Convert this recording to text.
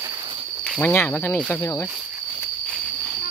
มาหยาดมันทางนี้ก่อนพี่น้องเอ้ย